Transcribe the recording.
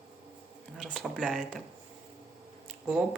Розслабляєте лоб.